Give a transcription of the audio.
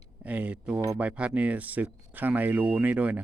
ไอตัวใบพัดนี่สึกข้างในรูนี่ด้วยนะ